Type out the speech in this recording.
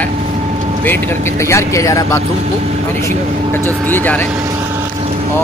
Paint करके तैयार किया जा रहा है बाथरूम को, फिनिशिंग टचेस दिए जा रहे हैं।